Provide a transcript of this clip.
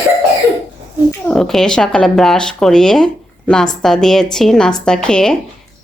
ওকে সকালে ব্রাশ করিয়ে নাস্তা দিয়েছি, নাস্তা খেয়ে।